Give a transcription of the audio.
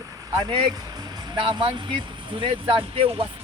अनेक नामांकित जुने जाणते.